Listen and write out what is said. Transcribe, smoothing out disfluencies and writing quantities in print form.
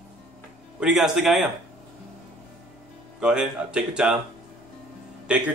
What do you guys think I am? Go ahead, take your time. Take your